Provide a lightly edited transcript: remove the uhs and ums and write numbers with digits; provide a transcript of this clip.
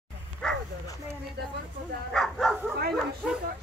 Paimam šitą.